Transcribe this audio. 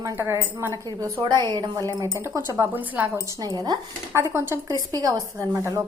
ఏమంటారు, మనకి సోడా వేయడం వల్ల ఏమైతే కొంచెం బబుల్స్ లాగా వచ్చినాయి కదా, అది కొంచెం క్రిస్పీగా వస్తుంది అనమాట.